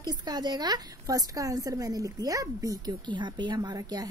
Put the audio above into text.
किसका आ जाएगा, फर्स्ट का आंसर मैंने लिख दिया बी, क्योंकि यहाँ पे हमारा क्या